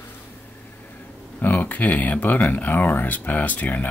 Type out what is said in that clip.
Okay, about an hour has passed here now.